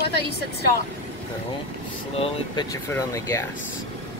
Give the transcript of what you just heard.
I thought you said stop. No. Slowly put your foot on the gas.